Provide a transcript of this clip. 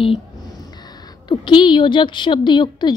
तो की योजक शब्द युक्त।